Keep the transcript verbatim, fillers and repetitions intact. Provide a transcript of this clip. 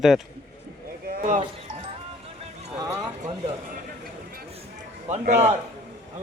તેર. પંદર પંદર.